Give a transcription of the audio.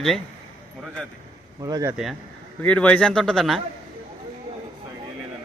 ఇది? ముర్రా జాతి. ముర్రా జాతి. వీటి వయసు ఎంత ఉంటుందన్న? ఐడియా లేదన్న.